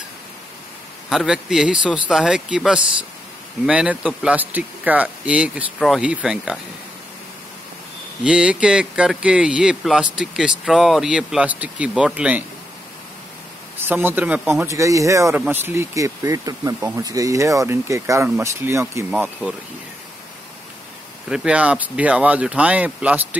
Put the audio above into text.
हर व्यक्ति यही सोचता है कि बस मैंने तो प्लास्टिक का एक स्ट्रॉ ही फेंका है। ये एक एक करके ये प्लास्टिक के स्ट्रॉ और ये प्लास्टिक की बोतलें समुद्र में पहुंच गई है और मछली के पेट में पहुंच गई है और इनके कारण मछलियों की मौत हो रही है। कृपया आप भी आवाज उठाएं, प्लास्टिक।